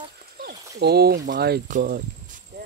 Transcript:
Oh my God.